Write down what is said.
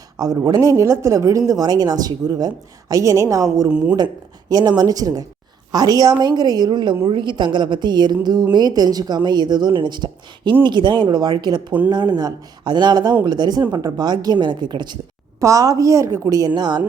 அவர் உடனே நிலத்தில் விழுந்து வணங்கினார் ஸ்ரீ குருவை. ஐயனே, நான் ஒரு மூடன், என்னை மன்னிச்சிருங்க. அறியாமைங்கிற இருளில் மூழ்கி தங்களை பற்றி எதுவுமே தெரிஞ்சுக்காம எதோ நினச்சிட்டேன். இன்றைக்கி தான் என்னோடய வாழ்க்கையில் பொன்னான நாள். அதனால தான் உங்களை தரிசனம் பண்ணுற பாக்கியம் எனக்கு கிடச்சிது. பாவியாக இருக்கக்கூடிய நான்.